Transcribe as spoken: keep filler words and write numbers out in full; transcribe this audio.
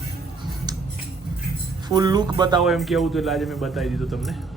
ફૂલ look બતાવો એમ કેવું હતું, એટલે આજે મેં બતાવી દીધું તમને.